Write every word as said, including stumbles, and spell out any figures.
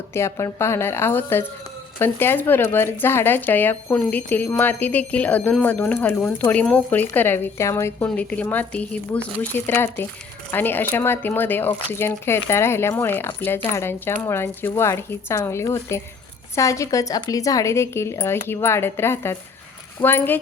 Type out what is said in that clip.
ते आपण पाहणार आहोतच. पण त्याचबरोबर झाडाच्या या कुंडीतील माती देखील अधूनमधून हलवून थोडी मोकळी करावी, त्यामुळे कुंडीतील माती ही भुसभुशीत राहते आणि अशा मातीमध्ये ऑक्सिजन खेळता राहिल्यामुळे आपल्या झाडांच्या मुळांची वाढ ही चांगली होते. साहजिकच आपली झाडे देखील ही वाढत राहतात. वांग्याची.